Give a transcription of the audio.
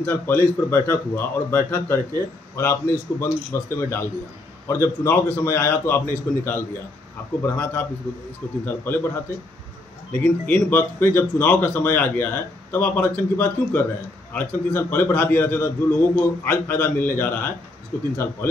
साल पहले इस पर बैठक हुआ और बैठक करके और आपने इसको बंद बस्ते में डाल दिया, और जब चुनाव के समय आया तो आपने इसको निकाल दिया। आपको बढ़ाना था, आप इसको 3 साल पहले बढ़ाते, लेकिन इन वक्त पे जब चुनाव का समय आ गया है तब आप आरक्षण की बात क्यों कर रहे हैं? आरक्षण 3 साल पहले बढ़ा दिया जाता था, जो लोगों को आज फायदा मिलने जा रहा है इसको 3 साल पहले।